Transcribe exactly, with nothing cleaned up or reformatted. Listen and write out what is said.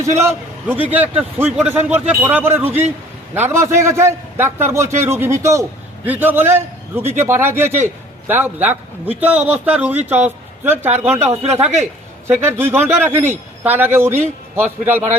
ছিল রুগীকে একটা সুই প্রোটেকশন করছে, করার পরে রুগী নার্ভাস হয়ে গেছে। ডাক্তার বলছে এই রুগী মৃত, মৃত বলে রুগীকে পাঠিয়ে দিয়েছে। তা ডাক- মৃত অবস্থা রুগী চ- চার ঘন্টা হসপিটাল থাকে, সেখানে দুই ঘন্টা রাখেনি, তার আগে উনি হসপিটাল পাঠায়।